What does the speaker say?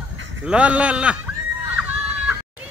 ल ल ल।